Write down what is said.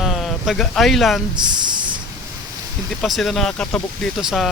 Taga islands, hindi pa sila nakakatabok dito sa